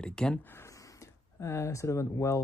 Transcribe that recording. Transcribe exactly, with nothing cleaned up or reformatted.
Again. Uh, so that went well.